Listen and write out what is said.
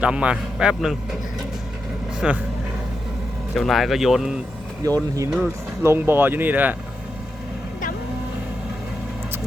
ดำมาแป๊บหนึ่ง เจ้านายก็โยนหินลงบ่ออยู่นี่แหละ ดำ